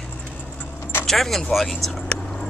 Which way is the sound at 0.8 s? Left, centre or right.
Left.